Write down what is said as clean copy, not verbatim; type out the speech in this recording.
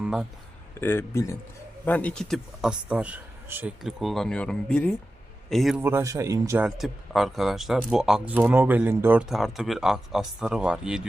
Bilin. Ben iki tip astar şekli kullanıyorum. Biri Airbrush'a inceltip arkadaşlar. Bu Akzo Nobel'in 4+1 astarı var.